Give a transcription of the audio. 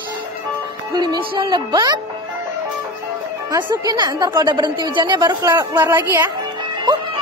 Gerimisnya lebat. Masukin nak, ntar kalau udah berhenti hujannya baru keluar lagi ya.